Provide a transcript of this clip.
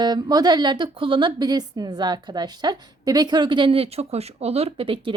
Modellerde kullanabilirsiniz arkadaşlar. Bebek örgülerinde de çok hoş olur. Bebek.